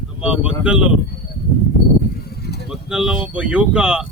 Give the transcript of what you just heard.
ನಮ್ಮ ಬಗ್ದಲ್ನವರು, ಬಗ್ದಲ್ನ ಒಬ್ಬ ಯುವಕ.